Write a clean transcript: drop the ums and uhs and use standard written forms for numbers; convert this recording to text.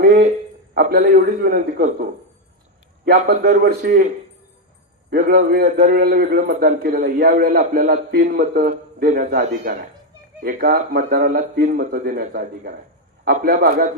मी आपल्याला एवढीच विनंती करतो की आपण दरवर्षी वेगळं दरवेळेला वेगळं मतदान केलेलं आहे. या वेळेला आपल्याला 3 मतं देण्याचा अधिकार आहे. एका मतदाराला 3 मतं देण्याचा अधिकार आहे. आपल्या भागात.